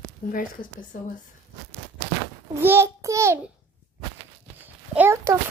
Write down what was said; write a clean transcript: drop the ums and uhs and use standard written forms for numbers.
Converse com as pessoas. Gente, eu tô.